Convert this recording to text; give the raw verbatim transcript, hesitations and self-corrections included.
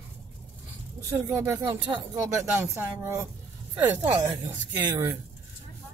We should go back on top, go back down the same road. First, stop acting scary.